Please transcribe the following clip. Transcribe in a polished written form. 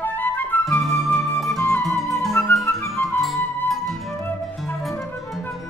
(no speech)